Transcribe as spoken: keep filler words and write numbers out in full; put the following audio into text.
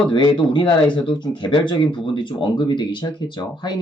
외에도 우리나라에서도 좀 개별적인 부분들이 좀 언급이 되기 시작했죠. 하이닉.